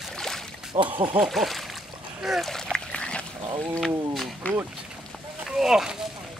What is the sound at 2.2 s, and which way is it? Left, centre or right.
Speech, centre.